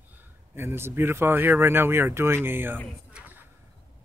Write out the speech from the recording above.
And it's beautiful out here right now. We are doing a